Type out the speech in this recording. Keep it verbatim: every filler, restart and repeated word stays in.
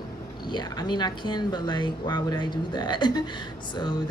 Yeah, I mean, I can, but like, why would I do that? So.